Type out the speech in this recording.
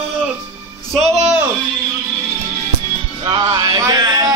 Solo!